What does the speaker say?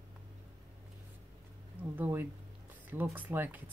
Although it looks like it's